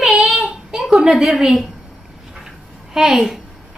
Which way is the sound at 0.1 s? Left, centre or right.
Centre.